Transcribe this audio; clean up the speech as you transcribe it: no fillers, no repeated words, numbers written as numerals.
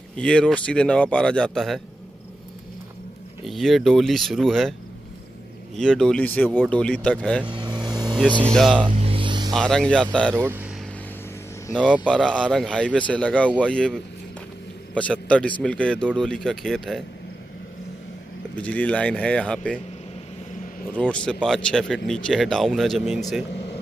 ये रोड सीधे नवापारा जाता है। ये डोली शुरू है, ये डोली से वो डोली तक है। ये सीधा आरंग जाता है रोड। नवापारा आरंग हाईवे से लगा हुआ ये 75 डिसमिल का ये दो डोली का खेत है। बिजली लाइन है यहाँ पे, रोड से 5-6 फीट नीचे है, डाउन है ज़मीन से।